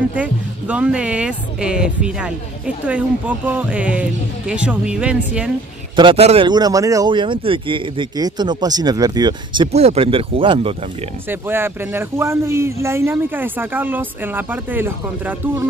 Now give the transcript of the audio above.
Donde es final. Esto es un poco que ellos vivencien. Tratar de alguna manera, obviamente, de que esto no pase inadvertido. Se puede aprender jugando también. Se puede aprender jugando y la dinámica de sacarlos en la parte de los contraturnos.